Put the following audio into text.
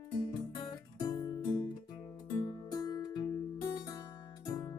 (no speech)